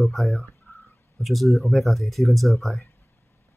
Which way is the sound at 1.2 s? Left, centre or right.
Centre.